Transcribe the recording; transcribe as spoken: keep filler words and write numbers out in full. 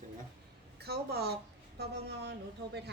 เขาบอกปปงหนูโทรไปถาม